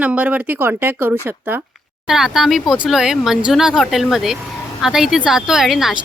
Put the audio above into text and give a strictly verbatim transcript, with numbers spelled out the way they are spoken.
नंबरवरती कॉन्टॅक्ट करू शकता. तर आता आम्ही पोचलो आहे मंजुनाथ हॉटेलमध्ये. आता इथे जातोय आणि नाश्ता.